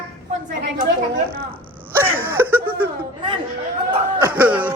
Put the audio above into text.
คนใส่ในกระโปรงเนาะ นั่น มันต้อง